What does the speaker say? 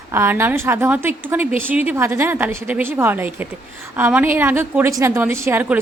আর নাহলে সাধারণত একটুখানি বেশি যদি ভাজা যায় না, তাহলে সেটা বেশি ভালো লাগে খেতে। মানে এর আগে করেছিলাম, তোমাদের শেয়ার করে।